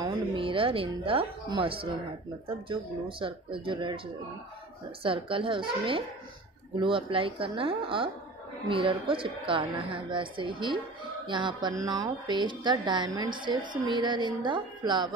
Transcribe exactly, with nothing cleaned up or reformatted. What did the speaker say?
Mirror in the mushroom hut, मतलब जो glue circle, जो रेड सर्कल है उसमें ग्लू अप्लाई करना है और मिरर को चिपकाना है। वैसे ही यहाँ पर now paste the diamond shapes mirror in the flower.